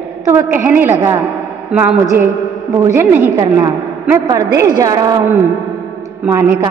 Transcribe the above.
तो वह कहने लगा, माँ मुझे भोजन नहीं करना, मैं परदेश जा रहा हूँ। माँ ने कहा।